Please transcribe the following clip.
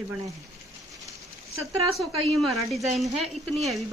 बने हैं। 1700 का ये हमारा डिजाइन है, इतनी हैवी।